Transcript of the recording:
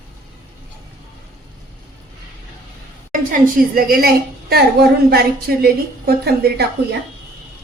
छान शिजलं गेलंय, तर वरून बारीक चिरलेली कोथिंबीर टाकूया.